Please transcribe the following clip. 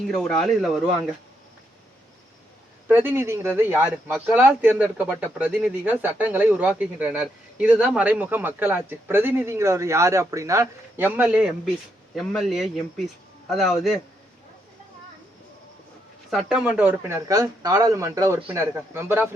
ஒரு ஆள் இதுல வருவாங்க. பிரதிநிதிங்கிறது யாரு? மக்களால் தேர்ந்தெடுக்கப்பட்ட பிரதிநிதிகள் சட்டங்களை உருவாக்குகின்றனர். இதுதான் மறைமுக மக்களாட்சி. பிரதிநிதிங்கிறவர் யாரு அப்படின்னா MLA, MPs. MLA, MPs, அதாவது சட்டமன்ற உறுப்பினர்கள், நாடாளுமன்ற உறுப்பினர்கள், மெம்பர் ஆஃப்.